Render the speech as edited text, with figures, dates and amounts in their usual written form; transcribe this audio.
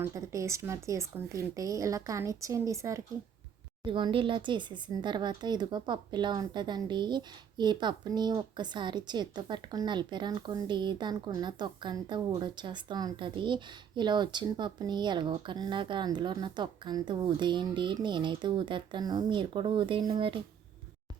ఉంటుంది టేస్ట్ మరి చేసుకుని తింటే. ఇలా కానిచ్చేయండి ఈసారికి. ఇదిగోండి, ఇలా చేసేసిన తర్వాత ఇదిగో పప్పు ఇలా ఉంటుందండి. ఈ పప్పుని ఒక్కసారి చేత్తో పట్టుకుని నలిపారనుకోండి, దానికి ఉన్న తొక్కంతా ఊడొచ్చేస్తూ ఉంటుంది. ఇలా వచ్చిన పప్పుని ఎలాగోకలాగా అందులో ఉన్న తొక్కంతా ఊదేయండి. నేనైతే ఊదేస్తాను, మీరు కూడా ఊదేయండి మరి.